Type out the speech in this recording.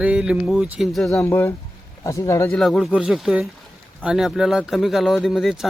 लिंबू, चिंच, जांभळ अशी झाडाची लागवड करू शकतो आहे आणि आपल्याला कमी कालावधीमध्ये.